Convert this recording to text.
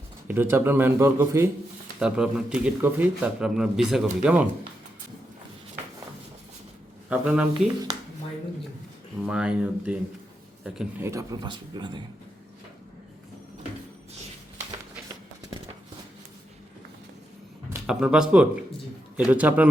এটা হচ্ছে আপনার man power copy, তারপর আপনার টিকিট কপি, তারপর আপনার ভিসা কপি, কেমন? আপনার নাম কি? মাইনুদ্দিন। মাইনুদ্দিন। দেখেন, এটা আপনার পাসপোর্ট কিনা দেখেন। আপনার পাসপোর্ট? জি। এটা হচ্ছে আপনার।